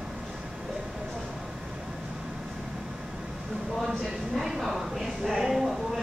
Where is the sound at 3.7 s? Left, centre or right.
Centre.